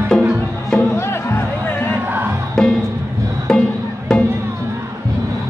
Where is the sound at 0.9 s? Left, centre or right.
Left.